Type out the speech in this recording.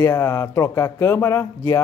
Trocar a câmara de ar.